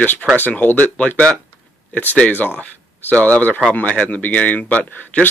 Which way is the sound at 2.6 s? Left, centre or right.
Left.